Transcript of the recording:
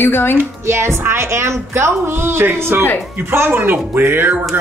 You going? Yes, I am going. Okay, so you probably want to know where we're